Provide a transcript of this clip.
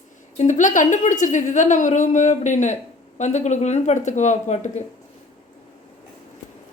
இந்த பிள்ளை கண்டுபிடிச்சிருது இதுதான் நம்ம ரூமு அப்படின்னு. வந்து குளு குளுன்னு படுத்துக்குவா பாட்டுக்கு.